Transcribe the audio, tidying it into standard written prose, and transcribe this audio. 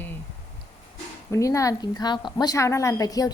วันนี้นารันกินข้าวกับเมื่อเช้านารันไปเที่ยว